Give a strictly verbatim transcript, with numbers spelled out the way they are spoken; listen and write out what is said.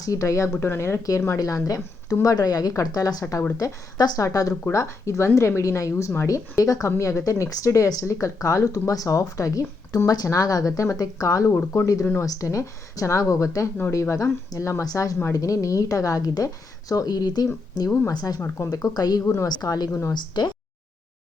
Dry ಆಗಿಬಿಟ್ಟು ನಾನು ಏನಾದ್ರು ಕೇರ್ ಮಾಡಿಲ್ಲ ಅಂದರೆ ತುಂಬ ಡ್ರೈ ಆಗಿ ಕಡ್ತಾ ಎಲ್ಲ ಸ್ಟಾರ್ಟ್ ಆಗಿಬಿಡುತ್ತೆ. ಸ್ಟಾರ್ಟ್ ಆದರೂ ಕೂಡ ಇದು ಒಂದು ರೆಮಿಡಿನ ಯೂಸ್ ಮಾಡಿ, ಬೇಗ ಕಮ್ಮಿ ಆಗುತ್ತೆ. ನೆಕ್ಸ್ಟ್ ಡೇ ಅಷ್ಟರಲ್ಲಿ ಕಾಲು ತುಂಬ ಸಾಫ್ಟಾಗಿ ತುಂಬ ಚೆನ್ನಾಗಾಗುತ್ತೆ. ಮತ್ತು ಕಾಲು ಒಡ್ಕೊಂಡಿದ್ರು ಅಷ್ಟೇ ಚೆನ್ನಾಗಿ ಹೋಗುತ್ತೆ. ನೋಡಿ, ಇವಾಗ ಎಲ್ಲ ಮಸಾಜ್ ಮಾಡಿದ್ದೀನಿ, ನೀಟಾಗಿ ಆಗಿದೆ. ಸೊ ಈ ರೀತಿ ನೀವು ಮಸಾಜ್ ಮಾಡ್ಕೊಬೇಕು, ಕೈಗೂ ಕಾಲಿಗೂ ಅಷ್ಟೇ.